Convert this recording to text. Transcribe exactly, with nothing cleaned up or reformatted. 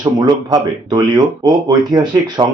মূলকভাবে দলীয় ও ঐতিহাসিক।